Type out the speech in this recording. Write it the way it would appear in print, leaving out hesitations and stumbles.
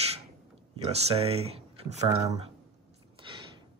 USA, confirm.